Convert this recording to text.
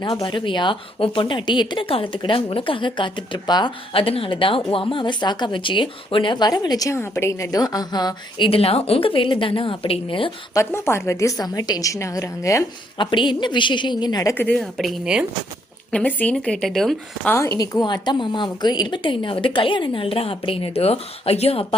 வருவியா? உன் பொண்டாட்டி எத்தனை காலத்துக்குடா உனக்காக காத்துட்டு இருப்பா, அதனாலதான் உன் அம்மாவை சாக்கா வச்சு உன்னை வரவழைச்சேன் அப்படின்னதும், ஆஹா இதெல்லாம் உங்க வேலை தானா அப்படின்னு பத்மா பார்வதி செம்ம டென்ஷன் ஆகுறாங்க. அப்படி என்ன விசேஷம் இங்க நடக்குது அப்படின்னு நம்ம சீனு கேட்டதும், இன்னைக்கு உன் அத்தா மாமாவுக்கு 25வது கல்யாண நாள்ரா அப்படின்னதும், ஐயோ அப்பா.